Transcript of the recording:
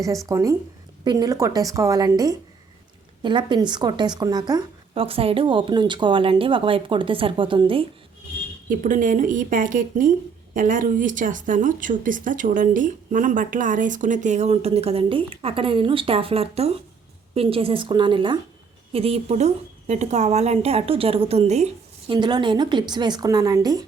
వేసేసుకొని పిన్నులు కొట్టేసుకోవాలండి. ఇలా పిన్స్ కొట్టేసుకున్నాక ఒక సైడు ఓపెన్ ఉంచుకోవాలండి, ఒకవైపు కొడితే సరిపోతుంది. ఇప్పుడు నేను ఈ ప్యాకెట్ని ఎలా రీయూజ్ చేస్తానో చూపిస్తా చూడండి. మనం బట్టలు ఆరేసుకునే తీగ ఉంటుంది కదండి, అక్కడ నేను స్టాప్లర్తో పిన్ చేసేసుకున్నాను ఇలా. ఇది ఇప్పుడు ఎటు కావాలంటే అటు జరుగుతుంది. ఇందులో నేను క్లిప్స్ వేసుకున్నానండి.